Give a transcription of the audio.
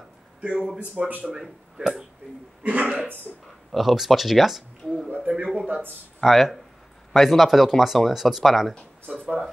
Tem o HubSpot também, que tem grátis. O HubSpot é de graça? Até 1.000 contatos. Ah, é? Mas não dá pra fazer automação, né? Só disparar, né? Só disparar.